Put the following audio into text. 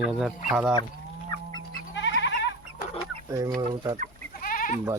এদের ফাদার, এই মোরগটার।